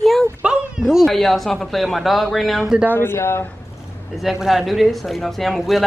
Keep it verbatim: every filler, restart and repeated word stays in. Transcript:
Young. Boom. All right, y'all, so I'm gonna play with my dog right now. The dog is y'all exactly how to do this. So you know what I'm saying? I'm gonna wheel